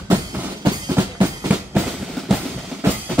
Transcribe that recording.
(no speech)